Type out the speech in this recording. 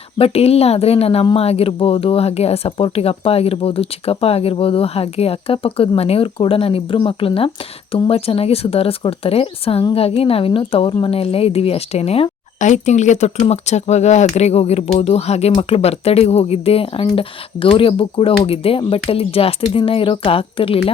But ಇಲ್ಲಾದರೆ ನನ್ನ ಅಮ್ಮ ಆಗಿರ್ಬೋದು, ಹಾಗೆ ಸಪೋರ್ಟಿಗೆ ಅಪ್ಪ ಆಗಿರ್ಬೋದು, ಚಿಕ್ಕಪ್ಪ ಆಗಿರ್ಬೋದು, ಹಾಗೆ ಅಕ್ಕಪಕ್ಕದ ಮನೆಯವ್ರು ಕೂಡ ನಾನಿಬ್ಬರು ಮಕ್ಕಳನ್ನ ತುಂಬ ಚೆನ್ನಾಗಿ ಸುಧಾರಿಸ್ಕೊಡ್ತಾರೆ. ಸೊ ಹಂಗಾಗಿ ನಾವಿನ್ನೂ ತವ್ರ ಮನೆಯಲ್ಲೇ ಇದ್ದೀವಿ ಅಷ್ಟೇ. 5 ತಿಂಗಳಿಗೆ ತೊಟ್ಲು ಮಗ್ಚಾಕುವಾಗ ಹಗ್ರೆಗೆ ಹೋಗಿರ್ಬೋದು, ಹಾಗೆ ಮಕ್ಕಳು ಬರ್ತಡೇಗೆ ಹೋಗಿದ್ದೆ ಆ್ಯಂಡ್ ಗೌರಿ ಹಬ್ಬಕ್ಕೆ ಕೂಡ ಹೋಗಿದ್ದೆ. ಬಟ್ ಅಲ್ಲಿ ಜಾಸ್ತಿ ದಿನ ಇರೋಕೆ ಆಗ್ತಿರ್ಲಿಲ್ಲ.